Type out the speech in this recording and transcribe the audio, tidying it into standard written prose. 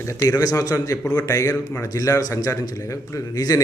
గత 20 సంవత్సరాల నుంచి ఎప్పుడు కూడా టైగర్ మన జిల్లాలో సంచరించలేదు. ఇప్పుడు రీజన్.